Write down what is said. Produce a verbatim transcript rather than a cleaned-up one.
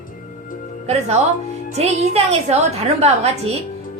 그래서 제이 장에서 다룬 바와 같이.